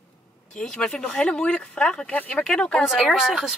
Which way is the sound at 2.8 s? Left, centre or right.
Centre.